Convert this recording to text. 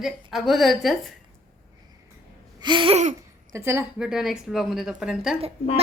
म्हणजे अगोदरच्याच. तर चला, भेटूया नेक्स्ट ब्लॉगमध्ये, तोपर्यंत.